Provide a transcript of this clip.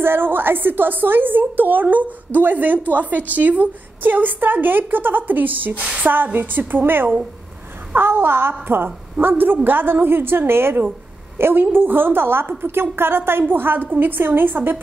Eram as situações em torno do evento afetivo que eu estraguei porque eu tava triste, sabe? Tipo, meu, a Lapa, madrugada no Rio de Janeiro, eu emburrando a Lapa porque um cara tá emburrado comigo sem eu nem saber.